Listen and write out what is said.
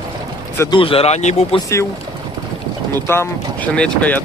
Це дуже ранній був посів. Ну там пшеничка, я